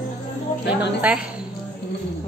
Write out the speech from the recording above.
Minum teh.